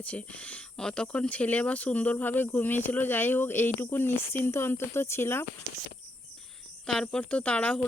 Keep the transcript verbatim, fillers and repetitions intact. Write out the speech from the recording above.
অতক্ষণ ছেলে আবার সুন্দরভাবে ঘুমিয়েছিল, যাই হোক এইটুকু নিশ্চিন্ত অন্তত ছিলাম। তারপর তো তাড়াহুড়ো।